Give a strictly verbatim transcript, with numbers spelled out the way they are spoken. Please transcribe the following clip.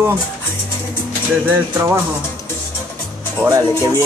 Desde el trabajo. Órale, qué bien.